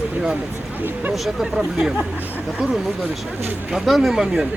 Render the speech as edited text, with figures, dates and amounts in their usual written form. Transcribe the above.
Прятаться, потому что это проблема, которую нужно решать. На данный момент.